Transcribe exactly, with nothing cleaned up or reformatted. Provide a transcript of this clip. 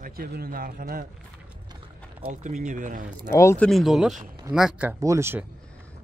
Aka, buni narxini olti mingga beramiz. Olti ming dollar naqqa bo'lishi.